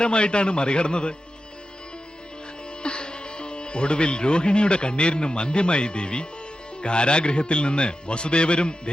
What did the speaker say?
മായിട്ടാണ് മറികടന്നത്. ഒടുവിൽ രോഹിണിയുടെ കണ്ണീരിനും അന്ത്യമായി ദേവി. കാരാഗൃഹത്തിൽ നിന്ന് വസുദേവരും.